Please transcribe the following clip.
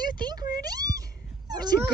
You think, Rudy? Who's a